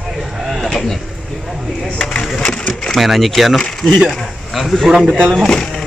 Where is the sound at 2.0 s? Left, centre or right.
Centre.